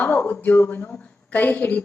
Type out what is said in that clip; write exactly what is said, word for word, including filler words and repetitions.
ಉದ್ಯೋಗನೂ ಕೈ ಹಿಡಿ.